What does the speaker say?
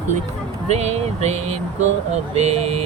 Rain, rain, go away.